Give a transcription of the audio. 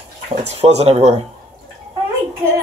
It's fuzzing everywhere. Oh my god.